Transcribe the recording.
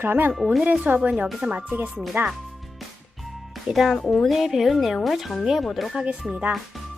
그러면 오늘의 수업은 여기서 마치겠습니다. 일단 오늘 배운 내용을 정리해 보도록 하겠습니다.